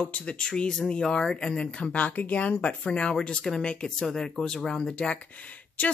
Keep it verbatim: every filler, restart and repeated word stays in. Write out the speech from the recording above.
To the trees in the yard and then come back again. But for now, we're just gonna make it so that it goes around the deck, just